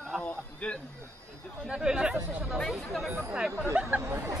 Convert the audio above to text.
Tak.